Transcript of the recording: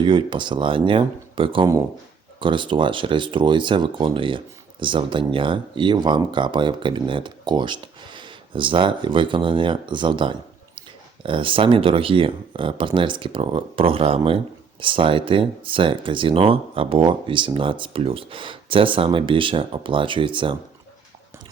Дають посилання, по якому користувач реєструється, виконує завдання і вам капає в кабінет кошт за виконання завдань. Самі дорогі партнерські програми, сайти — це казіно або 18+. Це саме більше оплачується.